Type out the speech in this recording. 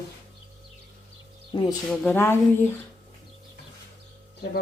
Нич, вибираю їх. Треба.